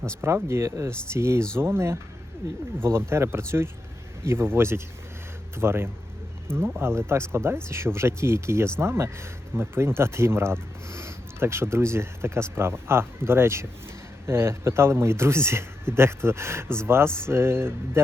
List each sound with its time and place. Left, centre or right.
0.2 s speech: right